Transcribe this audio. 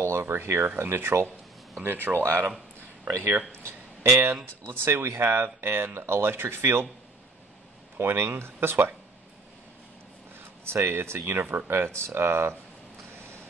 Over here, a neutral atom right here. And let's say we have an electric field pointing this way. Let's say it's.